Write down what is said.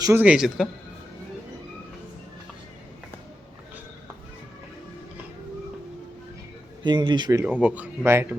Shoes घ्यायचेत का? English विलो बघ, बॅट.